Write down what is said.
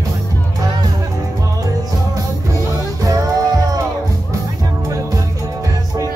I know you want is you're a good girl. Nobody can pass me.